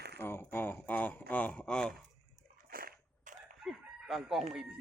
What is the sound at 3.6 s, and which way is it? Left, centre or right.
Chicken, centre.